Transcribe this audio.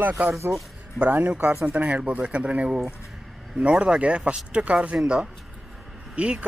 Cars brand new cars ಅಂತಲೇ ಹೇಳ್ಬೋದು. ಯಾಕಂದರೆ ನೀವು ನೋಡಿದಾಗೆ ಫಸ್ಟ್ ಕಾರ್ಸಿಂದ ಈ.